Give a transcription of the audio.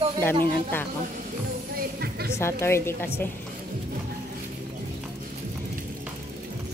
Dami ng tao. Saturday kasi.